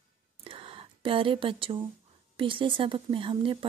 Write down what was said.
प्यारे बच्चों, पिछले सबक में हमने।